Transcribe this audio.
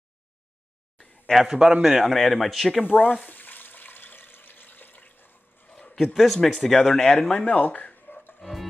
After about a minute, I'm going to add in my chicken broth. Get this mixed together and add in my milk.